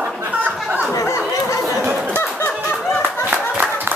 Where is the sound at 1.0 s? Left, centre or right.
Left.